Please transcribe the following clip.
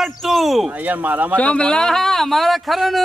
તું. યાર મારા માટે સોમલા, અમારા ખરો ને.